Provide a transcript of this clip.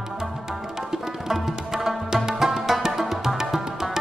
(no speech)